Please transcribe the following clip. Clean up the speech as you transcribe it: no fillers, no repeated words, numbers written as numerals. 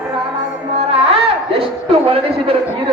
ರಾಮಕುಮಾರ. ಎಷ್ಟು ವರ್ಣಿಸಿದರೂ.